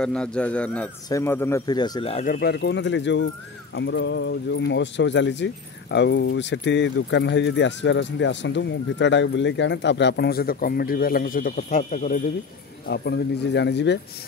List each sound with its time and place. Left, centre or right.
0.0 s speech: centre; by 2.2 s left
2.2 s speech: left
12.8 s speech: left